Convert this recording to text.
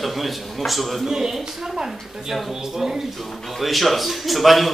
Знаете, ну, чтобы это Не, я им все нормально показала. Нет, улыбалась. Еще раз, чтобы они.